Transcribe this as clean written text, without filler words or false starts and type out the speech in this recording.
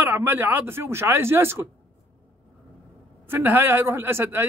عمال يعض فيه ومش عايز يسكت. في النهاية هيروح الأسد.